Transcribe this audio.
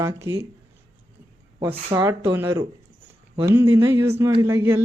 ಹಾಕಿ ಹೊಸ ಟೋನರು ಒಂದಿನ ಯೂಸ್ ಮಾಡಿಲ್ಲ. ಎಲ್ಲ.